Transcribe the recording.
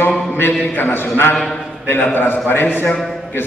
Métrica Nacional de la Transparencia que